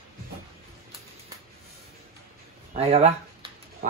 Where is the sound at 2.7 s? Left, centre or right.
Right.